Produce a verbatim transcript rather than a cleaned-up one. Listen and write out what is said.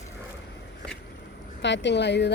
பார்த்தீங்களா? இதுதான்.